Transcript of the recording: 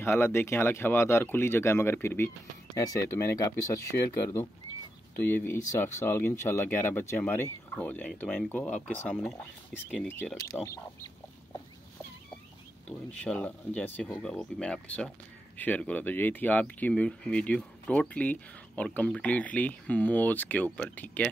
हालत देखें, हालांकि हवादार खुली जगह है मगर फिर भी ऐसे है। तो मैंने कहा आपके साथ शेयर कर दूँ। तो ये भी इस साल इंशाल्लाह 11 बच्चे हमारे हो जाएंगे। तो मैं इनको आपके सामने इसके नीचे रखता हूँ, तो इंशाल्लाह जैसे होगा वो भी मैं आपके साथ शेयर करूँ। तो यही थी आपकी वीडियो टोटली और कम्प्लीटली मोज़ के ऊपर, ठीक है।